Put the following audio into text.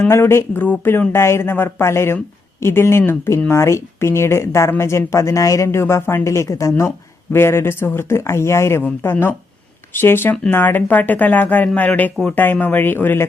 ഞങ്ങളുടെ ഗ്രൂപ്പിലുണ്ടായിരുന്നവർ പലരും ഇതിൽ നിന്നും പിന്മാറി. പിന്നീട് ധർമ്മജൻ 10,000 രൂപ ഫണ്ടിലേക്ക് തന്നു. വേറൊരു സുഹൃത്ത് 5,000-ഉം തന്നു. ശേഷം നാടൻപാട്ട് കലാകാരന്മാരുടെ കൂട്ടായ്മ വഴി 1